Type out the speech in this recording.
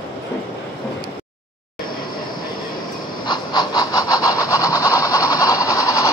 (no speech)